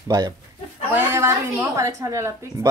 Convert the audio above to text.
Vaya. Voy a llevar limón para echarle a la pizza.